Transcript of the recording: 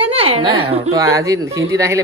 নাই। নাই আৰু। তো আজি হিন্দীত আহিলে।